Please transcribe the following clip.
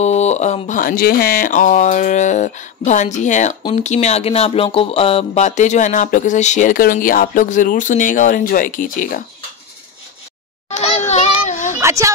भांजे हैं और भांजी हैं, उनकी मैं आगे ना आप लोगों को बातें जो है ना आप लोगों के साथ शेयर करूंगी। आप लोग ज़रूर सुनिएगा और एंजॉय कीजिएगा। अच्छा।